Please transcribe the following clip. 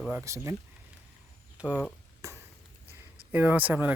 বা কিছুদিন। তো এভাবে হচ্ছে আপনারা।